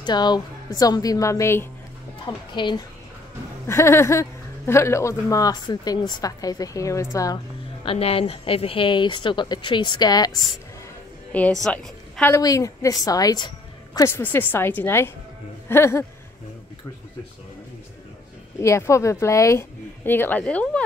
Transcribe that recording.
Doll, zombie mummy, a pumpkin. Look at all the masks and things back over here as well. And then over here you've still got the tree skirts. Here's like Halloween this side, Christmas this side, you know. Yeah, it'll be Christmas this side and Easter that side. Yeah, probably. And you got like, oh,